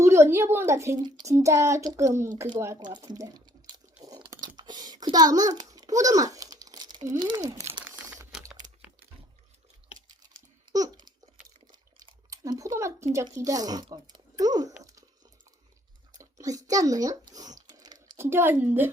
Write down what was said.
우리 언니가 보면 나 진짜 조금 그거 할 것 같은데. 그 다음은 포도맛. 난 포도맛 진짜 기대하고 있어. 맛있지 않나요? 진짜 맛있는데?